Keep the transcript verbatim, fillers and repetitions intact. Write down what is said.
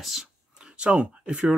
S. So if you're